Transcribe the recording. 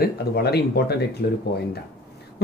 അത് വളരെ ഇമ്പോർട്ടന്റ് ആയിട്ടുള്ളൊരു പോയിന്റാണ്.